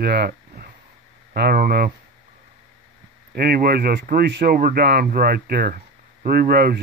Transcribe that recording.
That? I don't know. Anyways, there's three silver dimes right there. Three roses.